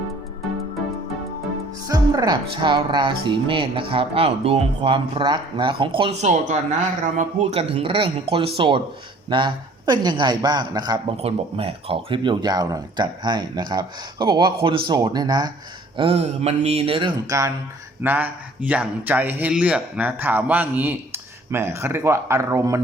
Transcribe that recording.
สำหรับชาวราศีเมษนะครับอ้าวดวงความรักนะของคนโสดก่อนนะ เรามาพูดกันถึงเรื่องของคนโสดนะเป็นยังไงบ้างนะครับ บางคนบอกแหมขอคลิปยาวๆหน่อยจัดให้นะครับก็บอกว่าคนโสดเนี่ยนะ มันมีในเรื่องของการนะหยั่งใจให้เลือกนะถามว่างี้แหมเขาเรียกว่าอารมณ์มัน